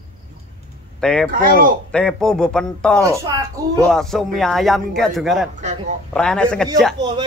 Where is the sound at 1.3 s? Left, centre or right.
Right.